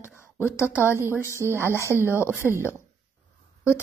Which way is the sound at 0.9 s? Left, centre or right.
Right.